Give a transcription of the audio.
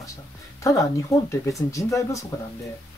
した。ただ日本って別に人材不足なんで、